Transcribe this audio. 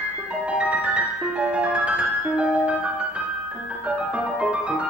(no speech)